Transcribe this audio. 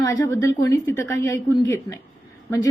माझ्याबद्दल कोणीच तिथं काही ऐकून घेत नाही. म्हणजे.